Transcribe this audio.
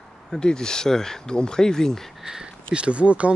En dit is de omgeving. Dit is de voorkant.